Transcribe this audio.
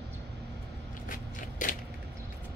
(no speech)